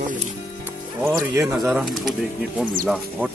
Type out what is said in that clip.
और ये नज़ारा हमको देखने को मिला बहुत।